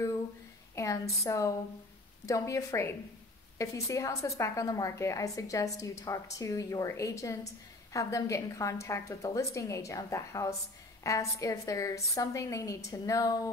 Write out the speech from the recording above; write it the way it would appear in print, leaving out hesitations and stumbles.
And so don't be afraid. If you see a house that's back on the market, I suggest you talk to your agent, have them get in contact with the listing agent of that house, ask if there's something they need to know.